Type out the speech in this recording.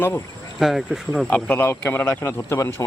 হ্যাঁ, একটু শোনার পরে। আপনারাও ক্যামেরাটা এখানে ধরতে পারেন।